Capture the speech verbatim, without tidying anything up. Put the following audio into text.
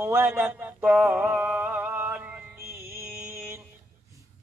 ولا الضالين.